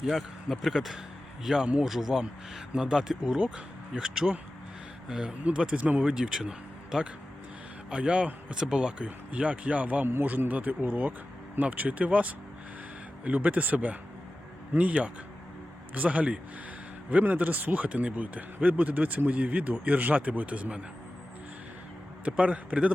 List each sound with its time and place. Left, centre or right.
0.0 s speech: centre
1.5 s a man's voice: centre
10.1 s a man's voice: right
22.2 s a man's voice: right